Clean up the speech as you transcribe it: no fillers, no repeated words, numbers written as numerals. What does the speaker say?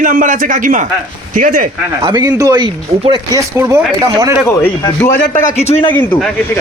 Number আছে কাকিমা, ঠিক আছে? আমি কিন্তু ওই উপরে কেস করব, এটা মনে রেখো। এই 2000 টাকা কিছুই না কিন্তু।